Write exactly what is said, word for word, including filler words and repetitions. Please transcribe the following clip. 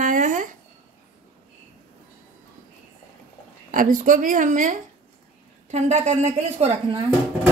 है। अब इसको भी हमें ठंडा करने के लिए इसको रखना है।